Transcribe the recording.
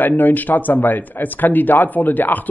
Einen neuen Staatsanwalt. Als Kandidat wurde der